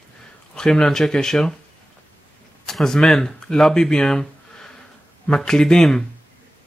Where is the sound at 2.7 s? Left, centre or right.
Centre.